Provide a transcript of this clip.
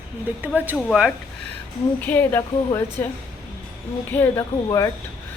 দেখতে পাচ্ছ ওয়ার্ট মুখে দেখো হয়েছে, মুখে দেখো ওয়ার্ট।